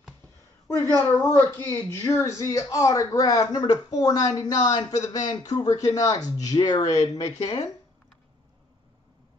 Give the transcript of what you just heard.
We've got a rookie jersey autograph, number to 499 for the Vancouver Canucks, Jared McCann.